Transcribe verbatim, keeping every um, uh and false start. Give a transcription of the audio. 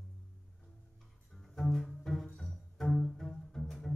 (no speech)